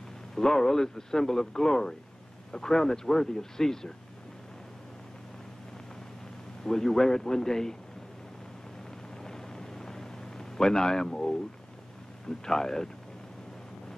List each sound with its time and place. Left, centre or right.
0.3 s a man's voice: centre
6.6 s a man's voice: centre
9.2 s a sound: centre
12.3 s a man's voice: centre